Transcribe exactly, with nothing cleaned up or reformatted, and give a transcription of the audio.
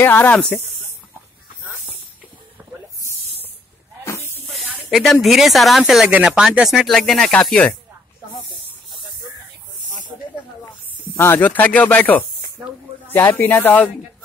आराम से, एकदम धीरे से आराम से लग देना, पाँच दस मिनट लग देना काफी है। हाँ, जो थक गए हो बैठो, चाय पीना तो आओ।